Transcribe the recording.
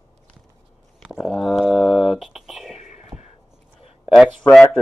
X-Fractor.